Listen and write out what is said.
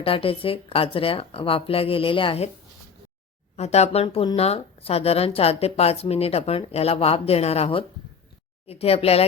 बटाट्याचे काचऱ्या वाफल्या गेलेल्या आहेत. आता आपण पुन्हा साधारण 4 ते 5 मिनिट आपण याला वाफ देणार आहोत. इथे आपल्याला.